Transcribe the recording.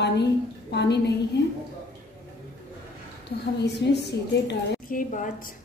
पानी नहीं है, तो हम इसमें सीधे डायरेक्ट के बाद।